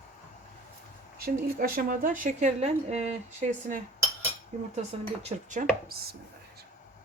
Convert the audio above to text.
Şimdi ilk aşamada şekerle şeysini, yumurtasını bir çırpacağım. Bismillahirrahmanirrahim.